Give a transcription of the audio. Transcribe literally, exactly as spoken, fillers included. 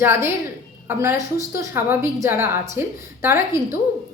যাদের আপনারা সুস্থ স্বাভাবিক যারা আছেন, তারা কিন্তু।